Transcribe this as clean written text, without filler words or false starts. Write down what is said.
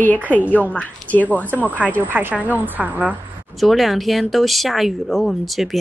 也可以用嘛。结果这么快就派上用场了。昨两天都下雨了，我们这边。